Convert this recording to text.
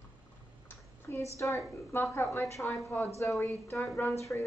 Please don't muck up my tripod, Zoe. Don't run through